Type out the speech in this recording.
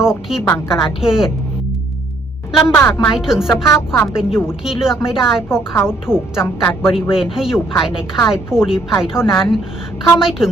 ลกที่บังกลาเทศ ลำบากหมายถึงสภาพความเป็นอยู่ที่เลือกไม่ได้ พวกเขาถูกจำกัดบริเวณให้อยู่ภายในค่ายผู้ลี้ภัยเท่านั้น เข้าไม่ถึง